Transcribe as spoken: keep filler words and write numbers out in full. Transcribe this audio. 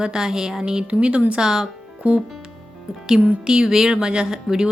आहे आणि तुम्ही तुमचा खूप किमती वेळ माझ्या व्हिडिओ.